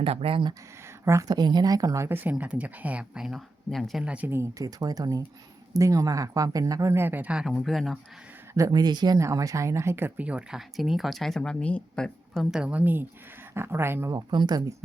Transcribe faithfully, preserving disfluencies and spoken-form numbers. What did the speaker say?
อันดับแรกนะ รักตัวเองให้ได้ก่อนร้อยเปอร์เซ็นต์ค่ะถึงจะแผ่ออกไปเนาะอย่างเช่นราชินีถือถ้วยตัวนี้ ดึงออกมาค่ะ ความเป็นนักเล่นแร่แปรธาตุของเพื่อนๆเนาะ The Magician นะเอามาใช้นะให้เกิดประโยชน์ค่ะ ทีนี้ขอใช้สำหรับนี้เปิดเพิ่มเติมว่ามีอะไรมาบอกเพิ่มเติมอีก